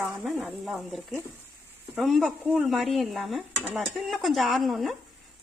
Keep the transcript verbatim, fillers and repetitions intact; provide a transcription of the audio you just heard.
நல்லா வந்திருக்கு. ரொம்ப கூழ் மாதிரியும் இல்லாமல் நல்லாயிருக்கு. இன்னும் கொஞ்சம் ஆறணுன்னா.